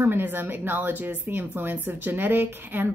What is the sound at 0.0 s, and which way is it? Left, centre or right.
A woman's voice, right.